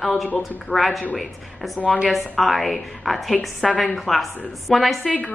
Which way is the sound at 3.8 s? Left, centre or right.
Centre.